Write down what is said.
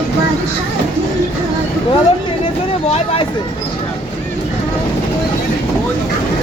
টেনে ভয় পাইছে।